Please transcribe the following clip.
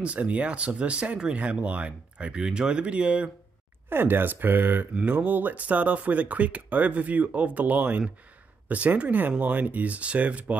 Ins and the outs of the Sandringham line. Hope you enjoy the video. And as per normal, let's start off with a quick overview of the line. The Sandringham line is served by